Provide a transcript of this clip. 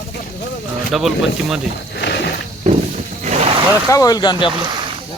Double पत्तीमध्ये. दादा, काय होईल कांदे आपले?